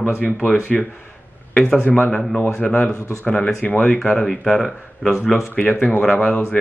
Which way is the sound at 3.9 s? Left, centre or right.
Centre.